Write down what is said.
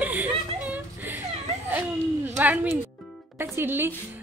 1 minute. Chilli.